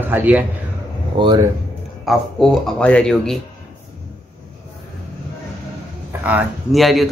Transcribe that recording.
खा लिया है और आपको आवाज़ आ रही होगी, हाँ नहीं आ रही हो।